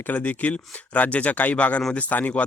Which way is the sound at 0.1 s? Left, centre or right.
Left.